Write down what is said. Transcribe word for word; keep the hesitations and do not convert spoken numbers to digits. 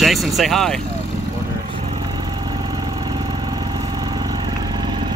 Jason, say hi.